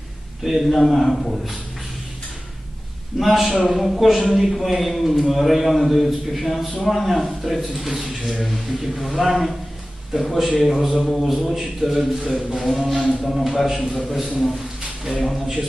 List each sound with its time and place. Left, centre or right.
0.4 s a man's voice: centre
3.2 s a man's voice: centre
11.5 s a man's voice: centre
12.3 s a man's voice: centre
12.5 s a man's voice: centre
13.7 s a man's voice: centre